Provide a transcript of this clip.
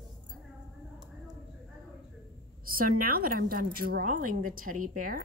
So now that I'm done drawing the teddy bear,